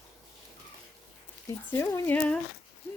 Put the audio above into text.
Кіцюня.